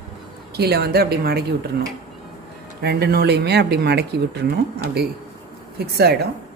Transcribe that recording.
கீழே வந்து அப்படி மடக்கி விட்டுறணும். ரெண்டு நூலையுமே அப்படி மடக்கி விட்டுறணும். அப்படி ஃபிக்ஸ் ஆகிடும்.